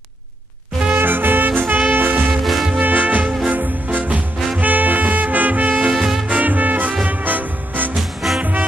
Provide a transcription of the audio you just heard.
(no speech)